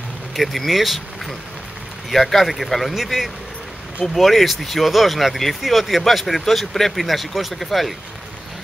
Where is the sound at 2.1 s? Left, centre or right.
Centre.